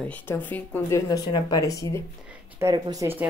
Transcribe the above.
Então fique com Deus, Nossa Senhora Aparecida. Espero que vocês tenham.